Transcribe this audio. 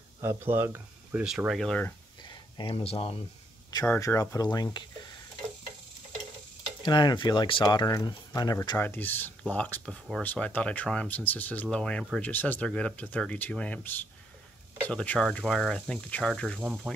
Plug with just a regular Amazon charger. I'll put a link. And I didn't feel like soldering. I never tried these locks before, so I thought I'd try them since this is low amperage. It says they're good up to 32 amps. So the charge wire, I think the charger is 1.